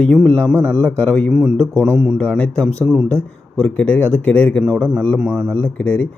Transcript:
இல்லாமல் நல்ல கறவையும் உண்டு, குணமும் உண்டு, அனைத்து அம்சங்களும் உண்டு ஒரு கிடேரி. அது கிடேரி கண்ணோட நல்ல கிடேரி.